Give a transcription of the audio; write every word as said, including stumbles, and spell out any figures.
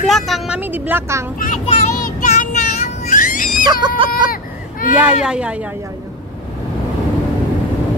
Belakang, Mami di belakang. Iya, iya, iya, iya, iya.